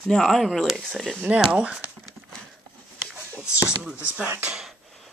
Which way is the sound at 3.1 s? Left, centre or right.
Centre.